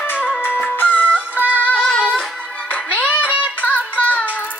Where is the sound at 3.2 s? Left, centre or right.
Right.